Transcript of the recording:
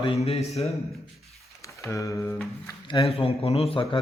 Tarihinde ise en son konu Sakarya.